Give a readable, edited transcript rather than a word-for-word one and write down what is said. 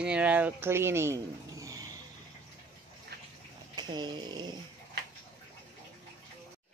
General cleaning. Okay.